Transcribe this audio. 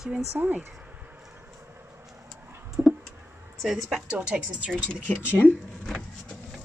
You inside. So this back door takes us through to the kitchen.